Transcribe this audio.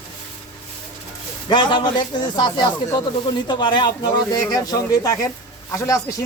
Guys, আমরা দেখতেছি চাচি আজকে কতটুকু নিতে পারে, আপনারা দেখেন, সঙ্গেই থাকেন। আসলে আজকে।